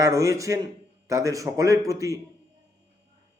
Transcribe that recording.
রয়েছেন তাদের সকলের প্রতি।